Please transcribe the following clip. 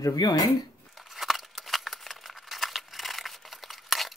Reviewing.